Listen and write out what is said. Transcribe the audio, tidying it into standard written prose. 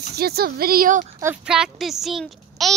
It's just a video of practicing.